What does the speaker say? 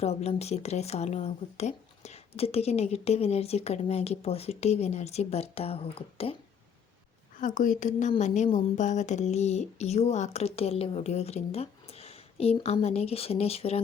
Problems ಇದ್ದರೆ solve ಆಗುತ್ತೆ. ಜೊತೆಗೆ ನೆಗೆಟಿವ್ ಎನರ್ಜಿ ಕಡಿಮೆ ಆಗಿ ಪಾಸಿಟಿವ್ ಎನರ್ಜಿ ಬರ್ತಾ ಹೋಗುತ್ತೆ. ಹಾಗೂ ಇದನ್ನು ಮನೆ ಮುಂಭಾಗದಲ್ಲಿ ಯು ಆಕೃತಿಯಲ್ಲಿ ಹೊಡೆಯೋದ್ರಿಂದ ಆ ಮನೆಗೆ ಶನೇಶ್ವರ.